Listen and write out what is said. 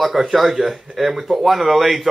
Like I showed you, and we put one of the leads